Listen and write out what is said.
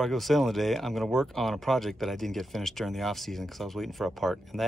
I go sailing today, I'm going to work on a project that I didn't get finished during the off season because I was waiting for a part, and that